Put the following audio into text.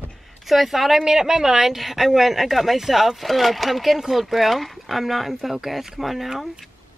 So I thought I made up my mind. I got myself a little pumpkin cold brew. I'm not in focus, come on now.